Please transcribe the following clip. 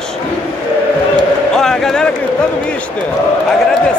Ó, a galera gritando Mister. Agradecendo.